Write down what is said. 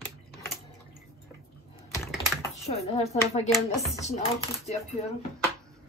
Şöyle her tarafa gelmesi için alt üst yapıyorum.